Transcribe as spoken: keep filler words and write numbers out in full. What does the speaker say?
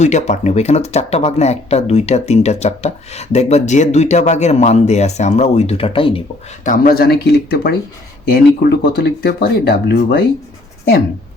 দুইটা পার্ট নেব। এখানে তো চারটা ভাগ না, একটা, দুইটা, তিনটা, চারটা। দেখবা যে দুইটা ভাগের মান দেয়া আছে, আমরা ওই দুটাটাই নেব। তা আমরা জানি কি লিখতে পারি? N equal to কত লিখতে পারি? W by M.